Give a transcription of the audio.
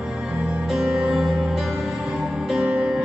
(no speech)